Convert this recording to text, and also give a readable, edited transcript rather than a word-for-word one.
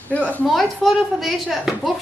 Heel erg mooi. Het voordeel van deze box.